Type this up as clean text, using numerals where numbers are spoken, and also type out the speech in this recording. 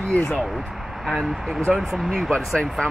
Years old, and it was owned from new by the same family.